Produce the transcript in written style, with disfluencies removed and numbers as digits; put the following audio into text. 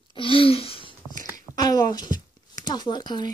I lost. Tough luck, Connor.